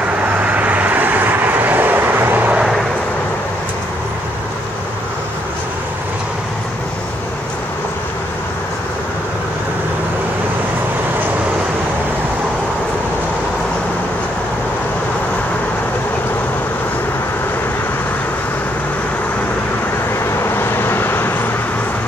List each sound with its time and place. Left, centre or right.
0.2 s vehicle: right
20.4 s vehicle: left